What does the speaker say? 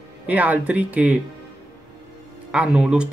E altri che hanno lo